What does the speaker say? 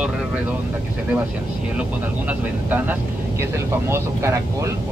Torre redonda que se eleva hacia el cielo con algunas ventanas, que es el famoso caracol.